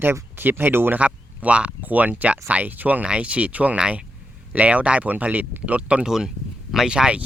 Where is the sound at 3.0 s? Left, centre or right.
Centre.